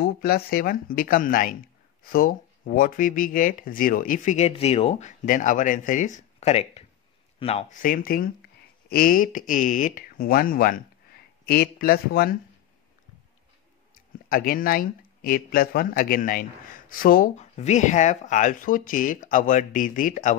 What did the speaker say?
2 plus 7 become 9. So what we get? 0. If we get 0, then our answer is correct. Now same thing, 8 8 1 1. 8 plus 1 again 9, 8 plus 1 again 9. So we have also checked our digit, our